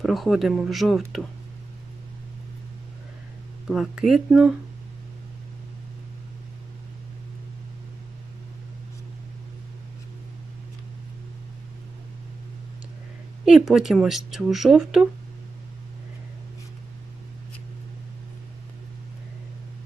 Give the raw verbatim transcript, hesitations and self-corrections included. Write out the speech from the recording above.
Проходимо в жовту, блакитну, і потім ось цю жовту.